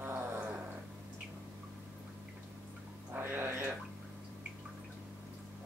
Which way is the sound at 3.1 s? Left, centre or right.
Right.